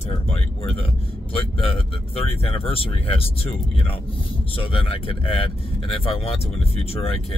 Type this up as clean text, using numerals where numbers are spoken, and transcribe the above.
terabyte, where the 30th anniversary has 2, you know. So then I could add, and if I want to in the future, I can.